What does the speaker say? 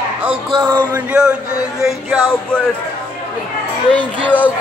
Oklahoma Joe did a great job, but thank you,